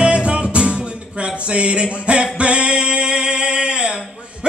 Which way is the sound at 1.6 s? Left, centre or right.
Right.